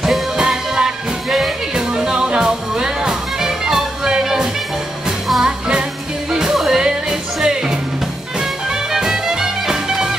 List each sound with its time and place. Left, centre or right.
0.0 s music: centre
8.9 s music: centre